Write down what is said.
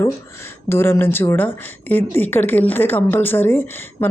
దూరం నుంచి కూడా ఇక్కడికి వెళ్తే కంపల్సరీ.